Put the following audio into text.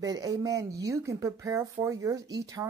But amen, you can prepare for your eternal.